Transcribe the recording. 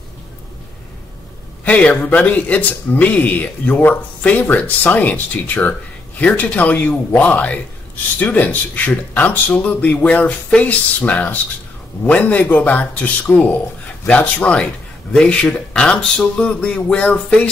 Hey everybody, it's me, your favorite science teacher, here to tell you why students should absolutely wear face masks when they go back to school. That's right, they should absolutely wear face